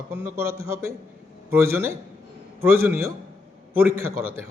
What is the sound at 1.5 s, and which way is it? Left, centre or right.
A man's voice, centre.